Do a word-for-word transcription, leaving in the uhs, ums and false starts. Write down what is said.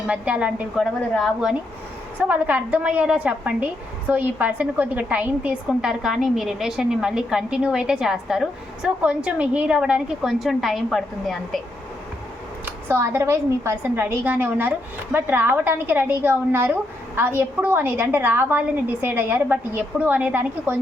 మధ్య అలాంటి గొడవలు రావు అని. సో వాళ్ళకి అర్థమయ్యేలా చెప్పండి. సో ఈ పర్సన్ కొద్దిగా టైం తీసుకుంటారు, కానీ మీ రిలేషన్ని మళ్ళీ కంటిన్యూ అయితే చేస్తారు. సో కొంచెం హీల్ అవ్వడానికి కొంచెం టైం పడుతుంది అంతే. సో అదర్వైజ్ మీ పర్సన్ రెడీగానే ఉన్నారు, బట్ రావటానికి రెడీగా ఉన్నారు. ఎప్పుడు అనేది అంటే రావాలని డిసైడ్ అయ్యారు, బట్ ఎప్పుడు అనేదానికి కొంచెం.